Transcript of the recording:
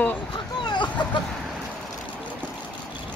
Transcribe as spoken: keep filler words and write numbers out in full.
너무 가까워요.